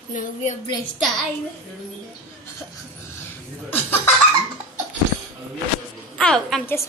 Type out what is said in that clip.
Now we are blessed time. Oh, I'm just.